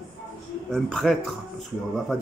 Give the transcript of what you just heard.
Un prêtre, parce qu'on ne va pas